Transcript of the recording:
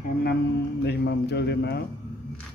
Hai nămនេះមកបញ្ចូលទៀតមក។